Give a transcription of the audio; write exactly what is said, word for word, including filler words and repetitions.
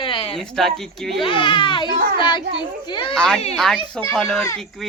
Insta की queen. Insta की. आठ आठ सौ फॉलोअर की क्वीन.